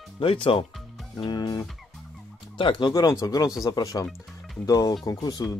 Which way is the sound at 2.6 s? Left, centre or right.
Left.